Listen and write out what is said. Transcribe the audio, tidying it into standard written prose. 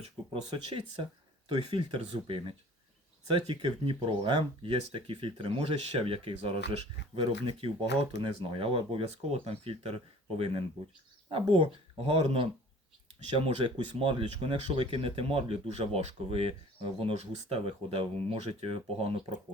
Просочиться, той фільтр зупинить. Це тільки в Дніпро М є такі фільтри. Може, ще в яких зараз же ж виробників багато, не знаю, але обов'язково там фільтр повинен бути. Або гарно, ще може якусь марлечку. Ну, якщо ви кинете марлю, дуже важко, воно ж густе виходить, може погано проходити.